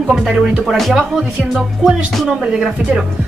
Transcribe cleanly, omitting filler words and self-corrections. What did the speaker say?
Un comentario bonito por aquí abajo diciendo cuál es tu nombre de grafitero.